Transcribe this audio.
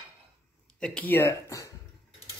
Aqui a